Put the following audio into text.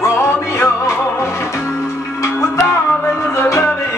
Romeo, with all of his love.